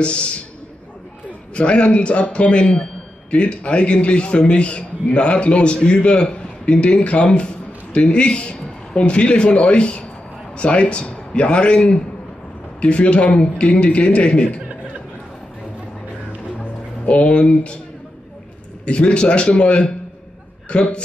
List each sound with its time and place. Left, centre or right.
0.0 s a man's voice: left
1.5 s a man's voice: left
16.5 s music: left
18.9 s a man's voice: left